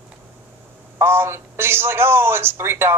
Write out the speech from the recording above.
Because he's like, oh, it's 3,000.